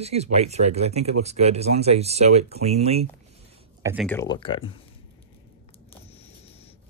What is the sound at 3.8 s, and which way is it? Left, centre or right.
Speech, centre.